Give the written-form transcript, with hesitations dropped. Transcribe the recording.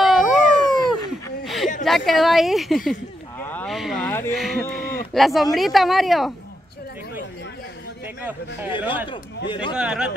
Ya quedó ahí. Ah, Mario. La sombrita, Mario.